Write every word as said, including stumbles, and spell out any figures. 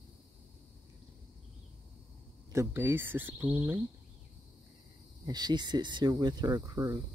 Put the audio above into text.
The base is booming, and she sits here with her crew.